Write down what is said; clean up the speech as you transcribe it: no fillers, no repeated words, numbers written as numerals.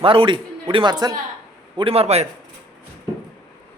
मार उडी, उडी मार, चल उडी मार बाहेर.